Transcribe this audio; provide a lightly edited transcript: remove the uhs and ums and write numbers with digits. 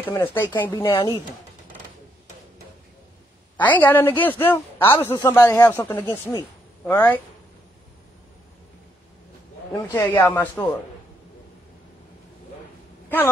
Victim in the state can't be now either. I ain't got nothing against them. Obviously, somebody have something against me. All right? Let me tell y'all my story. Kind of.